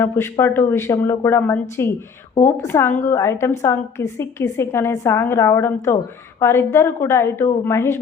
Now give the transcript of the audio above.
పుష్ప 2 విషయంలో కూడా మంచి ఊపు song, item song Kissik Kissik అనే సాంగ్ రావడంతో వారిద్దరు కూడా ఇటు మహేష్.